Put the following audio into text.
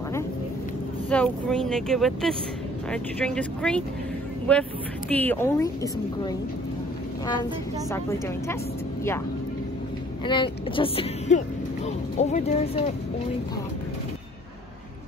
So green naked with this. I have to drink this green with the only is some green. And exactly doing test. Yeah. And then just over there's a only pop.